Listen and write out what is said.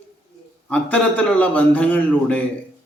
അത്തരത്തിലുള്ള ബന്ധങ്ങളിലൂടെ.